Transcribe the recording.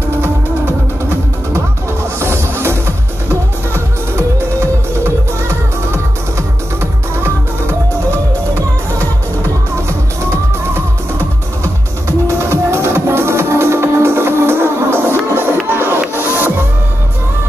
(no speech)